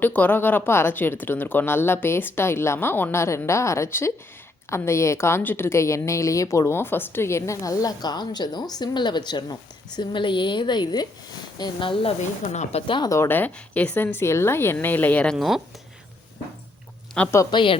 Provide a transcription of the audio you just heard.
கொர கொரப்பாக அரைச்சி எடுத்துகிட்டு வந்திருக்கோம். நல்லா பேஸ்ட்டாக இல்லாமல் ஒன்றா ரெண்டாக அரைச்சி அந்த காஞ்சிட்ருக்க எண்ணெயிலேயே போடுவோம். ஃபஸ்ட்டு எண்ணெய் நல்லா காஞ்சதும் சிம்மில் வச்சிடணும். சிம்மிலையே தான் இது நல்லா வேகணும். அப்போ தான் அதோட எசன்ஸ் எல்லாம் எண்ணெயில் இறங்கும். அப்பப்போ.